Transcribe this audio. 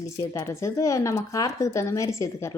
சேர்த்து அரைச்சது நம்ம காரத்துக்கு தகுந்த மாதிரி சேர்த்துக்கரலாம்.